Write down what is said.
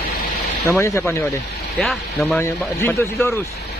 Namanya siapa nih, Pak De? Ya. Namanya Pak Jinto Sidorus.